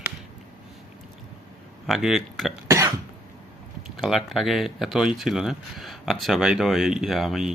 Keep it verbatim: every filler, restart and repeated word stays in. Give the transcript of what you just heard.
আগে কালারটা আগে এত ই ছিল না। আচ্ছা, by the way, আমি।